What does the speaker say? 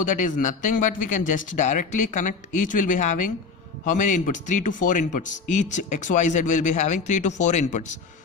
That is nothing but we can just directly connect. Each will be having how many inputs? 3 to 4 inputs. Each XYZ will be having 3 to 4 inputs.